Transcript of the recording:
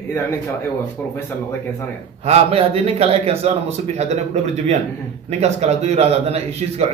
Idan nin kale ay wadato kulu Faysal noqday keensanaya. Ha, may, haddii nin kale ay keensadaan oo Muuse Bixi haddana ay ku dhabar jebiyaan, ninkaas kale hadduu yihahdo haddana heshiiska.